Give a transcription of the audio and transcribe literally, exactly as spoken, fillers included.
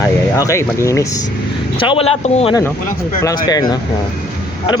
Ay, ay, okay, malinis. Tsaka wala tong ano, no? Walang spare Walang spare, no? Ah. Ano